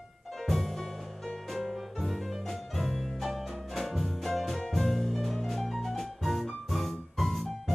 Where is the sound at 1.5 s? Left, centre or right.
Centre.